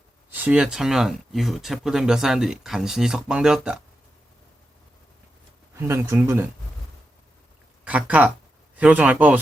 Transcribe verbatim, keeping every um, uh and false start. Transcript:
시위에 참여한 이후 체포된 몇 사람들이 간신히 석방되었다. 한편 군부는 각하, 새로 정할 법.